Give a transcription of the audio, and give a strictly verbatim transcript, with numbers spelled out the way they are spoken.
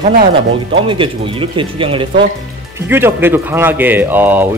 하나하나 먹이 떠먹여주고 이렇게 축양을 해서 비교적 그래도 강하게 어,